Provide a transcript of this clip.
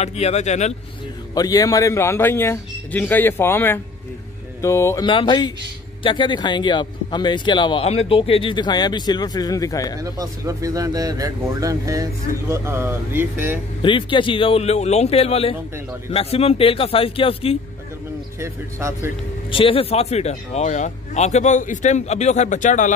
किया था चैनल। और ये हमारे इमरान भाई हैं जिनका ये फार्म है। तो इमरान भाई क्या क्या दिखाएंगे आप हमें? इसके अलावा हमने 2 केजीज दिखाए हैं, अभी सिल्वर फिजेंट दिखाया है। मेरे पास सिल्वर फिजेंट है, रेड गोल्डन है, सिल्वर रीफ है। रीफ क्या चीज़ है वो? लॉन्ग टेल वाले? लॉन्ग टेल वाली। मैक्सिमम टेल का साइज क्या है उसकी? तकरीबन 6 फीट 7 फीट। 6 से 7 फीट है। वाह यार, आपके पास इस टाइम अभी तो खैर बच्चा डाला।